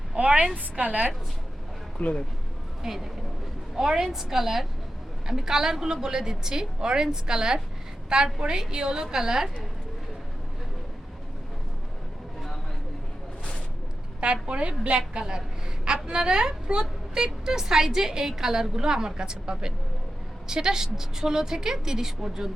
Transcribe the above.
Orange colour, খুলে দেখ। এই দেখেন অরেঞ্জ কালার, আমি কালারগুলো বলে দিচ্ছি। অরেঞ্জ কালার, তারপরে ইয়েলো কালার, তারপরে ব্ল্যাক কালার। আপনারা প্রত্যেকটা সাইজে এই কালারগুলো আমার কাছে পাবেন, সেটা 16 থেকে 30 পর্যন্ত।